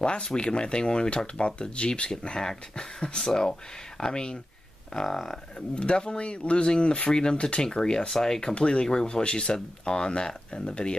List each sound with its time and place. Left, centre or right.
0.0 s speech: left
3.2 s speech: centre
5.0 s speech: centre
5.8 s speech: left
8.1 s speech: centre
8.5 s speech: left
8.8 s speech: left